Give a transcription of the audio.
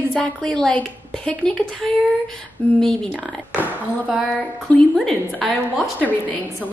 Exactly like picnic attire? Maybe not. All of our clean linens. I washed everything. So.